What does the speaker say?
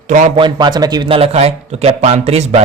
3.5ના કેવી રીતના લખાય? તો કે 35.